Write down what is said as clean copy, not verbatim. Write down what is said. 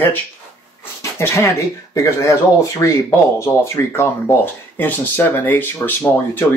Hitch is handy because it has all three balls, all three common balls. Inch and 7/8 for a small utility.